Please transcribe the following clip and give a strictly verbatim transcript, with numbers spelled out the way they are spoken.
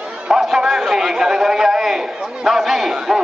Pastorelli, categoria E, no D, D.